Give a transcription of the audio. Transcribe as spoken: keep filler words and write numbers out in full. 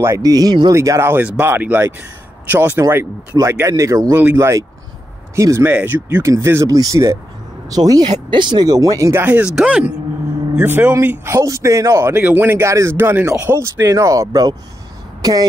Like, he really got out his body. Like, Charleston White, like, that nigga really, like, he was mad. You, you can visibly see that. So he, this nigga went and got his gun. You feel me? Holster and all. Nigga went and got his gun in a holster and all, bro. Came.